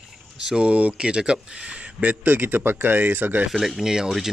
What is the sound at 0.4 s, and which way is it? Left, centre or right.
Speech, centre.